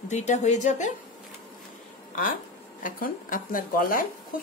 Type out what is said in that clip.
দুইটা হয়ে যাবে। আর এখন আপনার গলায় খুব